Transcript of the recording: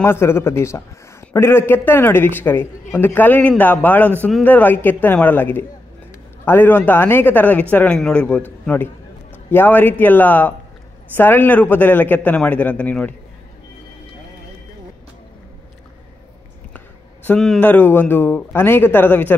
ಧರ್ಮಸ್ಥಳದ ಪ್ರದೇಶ. ನೋಡಿರುವ ಕೆತ್ತನೆ ನೋಡಿ ವೀಕ್ಷಕರೇ, ಒಂದು ಕಲ್ಲಿನಿಂದ ಬಹಳ ಒಂದು ಸುಂದರವಾಗಿ ಕೆತ್ತನೆ ಮಾಡಲಾಗಿದೆ. ಅಲ್ಲಿರುವಂಥ ಅನೇಕ ಥರದ ವಿಚಾರಗಳನ್ನು ನೋಡಿರ್ಬೋದು. ನೋಡಿ ಯಾವ ರೀತಿಯೆಲ್ಲ ಸರಳಿನ ರೂಪದಲ್ಲೆಲ್ಲ ಕೆತ್ತನೆ ಮಾಡಿದ್ದಾರೆ ಅಂತ ನೀವು ನೋಡಿ. ಸುಂದರ ಒಂದು ಅನೇಕ ಥರದ ವಿಚಾರ.